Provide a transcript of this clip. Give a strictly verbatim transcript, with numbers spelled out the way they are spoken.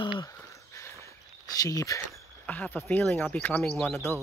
Sheep. I have a feeling I'll be climbing one of those.